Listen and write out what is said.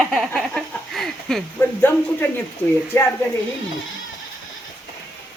पण दम कुठं निघतोय? चार झाले हिंदी.